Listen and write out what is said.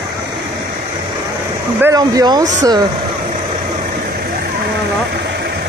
Belle ambiance. Voilà.